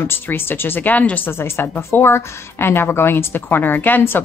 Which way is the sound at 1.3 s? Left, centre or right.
Left.